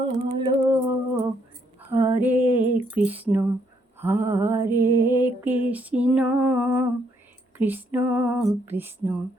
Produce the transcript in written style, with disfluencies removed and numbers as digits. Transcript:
বলো। হরে কৃষ্ণ হরে কৃষ্ণ কৃষ্ণ কৃষ্ণ।